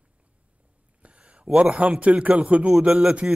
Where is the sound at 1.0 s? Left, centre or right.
Right.